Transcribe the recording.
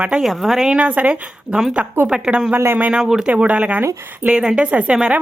ఎవరైనా సరే గమ్ తక్కువ పెట్టడం వల్ల ఏమైనా ఊడితే ఊడాలి కానీ లేదంటే ససేమేరా.